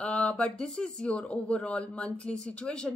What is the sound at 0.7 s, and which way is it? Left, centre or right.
Speech, centre.